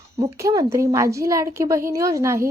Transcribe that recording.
मुख्यमंत्री माझी लाडकी बहीण योजना ही.